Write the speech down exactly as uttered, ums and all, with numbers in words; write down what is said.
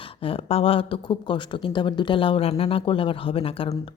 পাওয়া তো খুব কষ্ট, কিন্তু আবার দুটা লাউ রান্না না করলে আবার হবে না, কারণ।